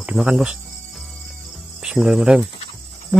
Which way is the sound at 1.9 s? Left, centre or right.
Centre.